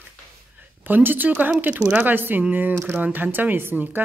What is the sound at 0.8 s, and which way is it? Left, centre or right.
A woman's voice, right.